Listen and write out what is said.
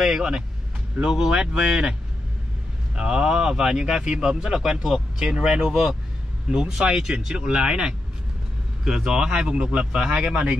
Các bạn này, logo SV này. Đó, và những cái phím bấm rất là quen thuộc trên Range Rover. Núm xoay chuyển chế độ lái này, cửa gió hai vùng độc lập và hai cái màn hình.